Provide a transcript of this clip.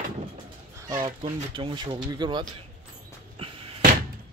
आपको उन बच्चों को शौक भी करवाते।